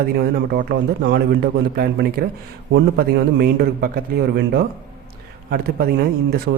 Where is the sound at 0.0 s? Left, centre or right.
Right.